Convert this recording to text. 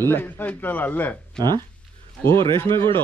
ಅಲ್ಲೇ. ಹಾಂ, ಓ ರೇಷ್ಮೆಗೂಡು.